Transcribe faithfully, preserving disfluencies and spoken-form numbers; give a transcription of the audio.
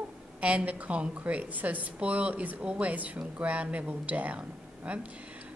and the concrete. So spoil is always from ground level down, right?